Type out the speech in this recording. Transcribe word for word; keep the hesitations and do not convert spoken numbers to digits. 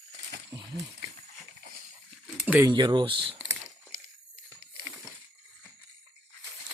Dangerous.